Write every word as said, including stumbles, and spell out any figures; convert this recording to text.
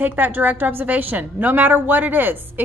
Take that direct observation, no matter what it is. It